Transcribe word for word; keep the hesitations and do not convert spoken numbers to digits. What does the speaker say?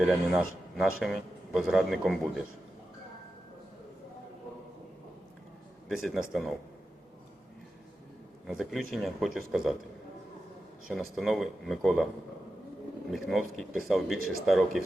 Наш, нашими, бо зрадником будеш. Десять настанов. На заключення хочу сказати, що настанови Микола Міхновський писав більше ста років.